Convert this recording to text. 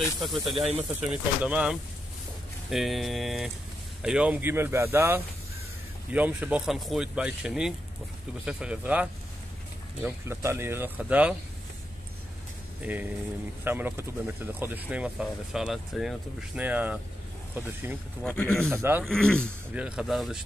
יצחק וטליה אימא השם ייקום דמם. היום ג' באדר, יום שבו חנכו את בית שני, כמו שכתוב בספר עזרא, יום קלטה לירח אדר. שם לא כתוב באמת שזה חודש 12, אז אפשר לציין אותו בשני החודשים, כתוב רק ירח אדר, אז ירח אדר זה.